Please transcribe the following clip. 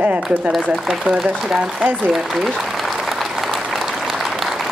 Elkötelezett a földes iránt, ezért is.